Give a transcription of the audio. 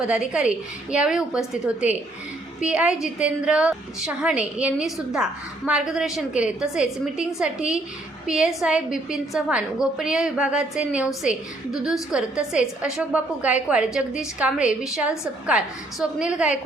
पदाधिकारी यावेळी उपस्थित होते. PI Jitendra Shahane यांनी सुद्धा मार्गदर्शन केले. तसेच मीटिंगसाठी PSI Bipin Chavan, गोपनीय विभागाचे नेवसे दुदुस्कर, तसेच अशोकबापू गायकवाड, जगदीश कांबळे, विशाल सपकाळ, स्वप्नील गायकवाड.